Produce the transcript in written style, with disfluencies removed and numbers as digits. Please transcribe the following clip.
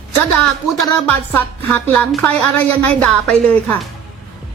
จะด่ากูตระบัดสัตว์หักหลังใครอะไรยังไงด่าไปเลยค่ะ